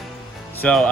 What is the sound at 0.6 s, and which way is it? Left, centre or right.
Speech, centre.